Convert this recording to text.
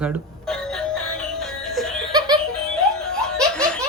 કાઢું.